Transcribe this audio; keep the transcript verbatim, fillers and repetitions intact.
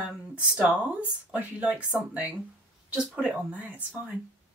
Um, stars, or if you like something, just put it on there, it's fine.